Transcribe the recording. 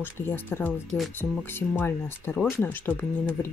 Что я старалась сделать все максимально осторожно, чтобы не навредить.